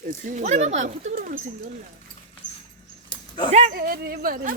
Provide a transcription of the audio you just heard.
ওরে বাবা, কত বড় বড় সিঙ্গল। যা। রে মারে।